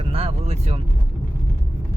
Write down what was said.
На вулицю.